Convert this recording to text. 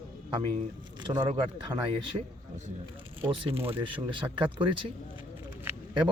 আমি চুনারুঘাট থানায় এসে ওসি মহোদয়ের সঙ্গে সাক্ষাৎ করেছি।